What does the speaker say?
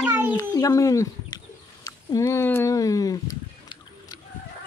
Yummy.